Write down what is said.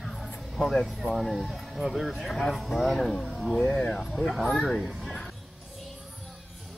Oh, that's funny. Oh, that's funny. Yeah, they're hungry.